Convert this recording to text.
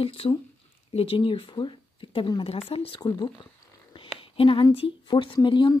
2 ل junior 4 في كتاب المدرسة ال school book. هنا عندي fourth million.